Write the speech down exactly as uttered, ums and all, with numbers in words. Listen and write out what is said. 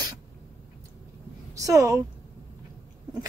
So,